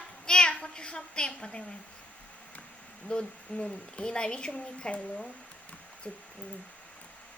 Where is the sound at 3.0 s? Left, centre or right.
Left.